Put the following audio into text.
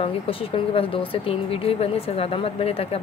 कोशिश करूँगी बस 2 से 3 वीडियो ही बने, इससे ज़्यादा मत बने ताकि आप।